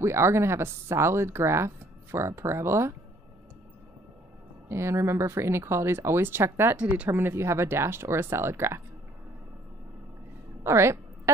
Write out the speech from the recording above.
We are going to have a solid graph for our parabola. And remember, for inequalities, always check that to determine if you have a dashed or a solid graph. All right.